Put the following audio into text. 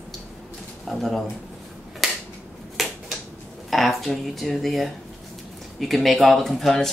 A little after you do the, you can make all the components.